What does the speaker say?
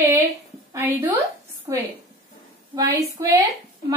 5 square, y square.